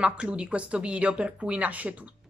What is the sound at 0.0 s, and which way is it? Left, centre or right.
Speech, right.